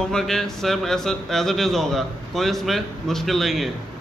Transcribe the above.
Homework है, same as it is होगा, कोई इसमें मुश्किल नहीं है।